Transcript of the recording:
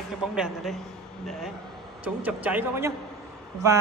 Cái bóng đèn ở đây để chống chập cháy các bác nhé. Và.